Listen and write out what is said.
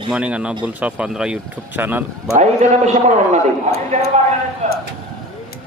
Good morning అన్న, bulls of Andhra YouTube channel. 5 నిమిషములు ఉన్నది.